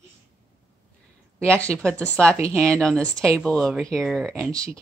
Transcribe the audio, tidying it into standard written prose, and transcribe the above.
We actually put the slappy hand on this table over here, and she